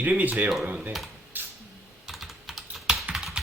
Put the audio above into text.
이름이 제일 어려운데.